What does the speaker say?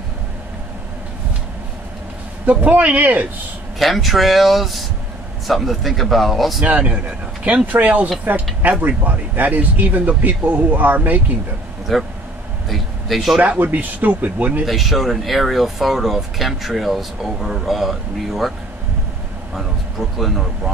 The point is, Chemtrails, something to think about also. No. Chemtrails affect everybody. That is, even the people who are making them. So that would be stupid, wouldn't it? They showed an aerial photo of chemtrails over New York. I don't know if it's Brooklyn or Bronx.